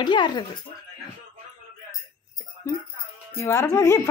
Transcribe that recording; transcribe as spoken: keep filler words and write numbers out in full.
ஆடுறது. நீ வரும்போதே.